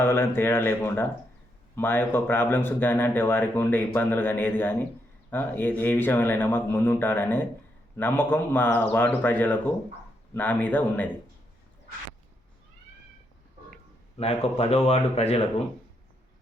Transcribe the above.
పగలని తేడా లేకుండా మా యొక్క ప్రాబ్లమ్స్ కానీ, అంటే వారికి ఉండే ఇబ్బందులు కానీ ఏది కానీ, ఏ విషయంలో అయినా మాకు ముందుంటాడనే నమ్మకం మా వార్డు ప్రజలకు నా మీద ఉన్నది. నా యొక్క 10వ వార్డు ప్రజలకు.